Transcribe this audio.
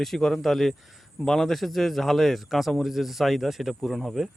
বেশি করেন তাহলে বাংলাদেশের যে ঝালের কাঁচামরিচের যে চাহিদা সেটা পূরণ হবে।